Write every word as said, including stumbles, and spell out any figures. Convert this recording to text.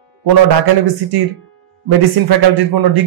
কোনো ঢাকা ইউনিভার্সিটির মেডিসিন ফ্যাকাল্টির কোনো।